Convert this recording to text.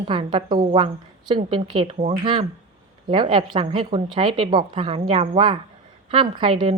ผ่านประตูวังซึ่งเป็นเขตหวงห้าม แล้วแอบสั่งให้คนใช้ไปบอกทหารยามว่า ห้ามใครเดิน